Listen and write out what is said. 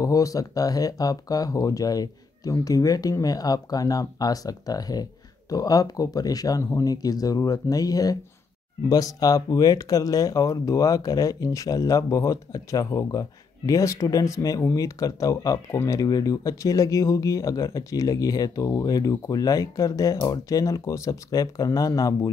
हो सकता है आपका हो जाए, क्योंकि वेटिंग में आपका नाम आ सकता है। तो आपको परेशान होने की ज़रूरत नहीं है, बस आप वेट कर लें और दुआ करें, इंशाअल्लाह बहुत अच्छा होगा। डियर स्टूडेंट्स, मैं उम्मीद करता हूँ आपको मेरी वीडियो अच्छी लगी होगी। अगर अच्छी लगी है तो वीडियो को लाइक कर दें और चैनल को सब्सक्राइब करना ना भूलें।